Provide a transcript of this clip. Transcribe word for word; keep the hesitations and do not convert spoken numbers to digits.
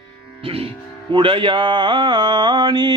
உடையானி.